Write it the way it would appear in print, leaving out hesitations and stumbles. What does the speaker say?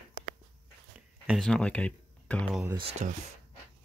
And it's not like I got all this stuff.